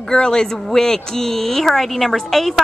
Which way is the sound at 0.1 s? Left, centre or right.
Centre.